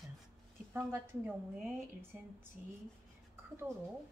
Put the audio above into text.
뒷판 같은 경우에 1cm 크도록.